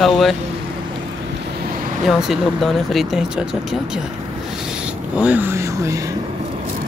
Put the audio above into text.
हुआ है, यहाँ से लोग दाने खरीदते हैं। चाचा क्या क्या है, ओए होए होए।